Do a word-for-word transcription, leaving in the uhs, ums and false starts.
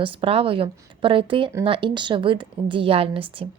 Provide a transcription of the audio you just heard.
Справою, перейти на інший вид діяльності.